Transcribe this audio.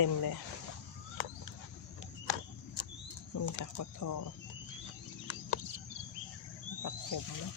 ต็มเลย นี่ค่ะฟักทอง ผักขมเนาะ